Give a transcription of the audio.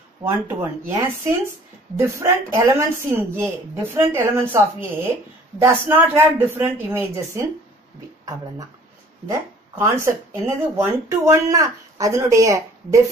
One to one. ஏன்? Since different elements in A, different elements of A does not have different images in B. அவ்வளவுதான் இந்த concept. என்னது one to ஒன்னா அதனுடைய?